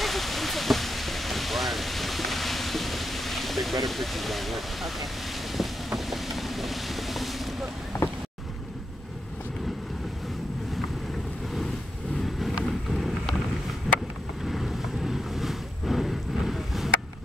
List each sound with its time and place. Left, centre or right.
0.0 s a sound: centre
5.9 s boat: centre
12.4 s vehicle: centre